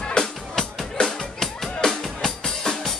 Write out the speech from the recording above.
(no speech)